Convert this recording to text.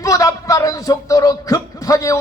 보다 빠른 속도로 급하게.